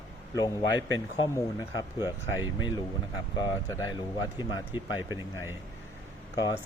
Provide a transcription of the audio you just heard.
ลงไว้เป็นข้อมูลนะครับเผื่อใครไม่รู้นะครับ ก็จะได้รู้ว่าที่มาที่ไปเป็นยังไง ก็